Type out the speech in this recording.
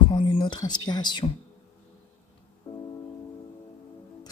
Prendre une autre inspiration.